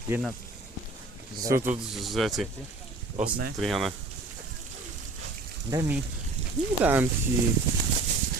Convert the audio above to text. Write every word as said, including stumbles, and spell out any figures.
Jedna. Sú tu rzeczy ostrihane. Daj mi. Nedám ti.